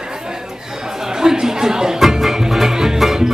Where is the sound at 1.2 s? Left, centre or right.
Centre.